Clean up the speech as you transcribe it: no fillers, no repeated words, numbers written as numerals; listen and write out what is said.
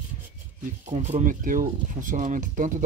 E comprometeu o funcionamento tanto da